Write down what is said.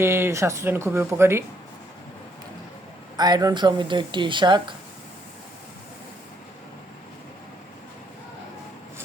স্বাস্থ্যের জন্য খুবই উপকারী, আয়রন সমৃদ্ধ একটি শাক।